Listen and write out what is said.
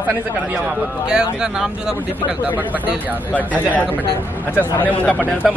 आसानी से कर दिया वहाँ पर। क्या है, उनका नाम जो था वो डिफिकल्ट था, बट पटेल याद है। पटेल। अच्छा, सरनेम उनका पटेल था।